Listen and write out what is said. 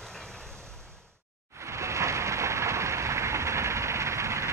(no speech)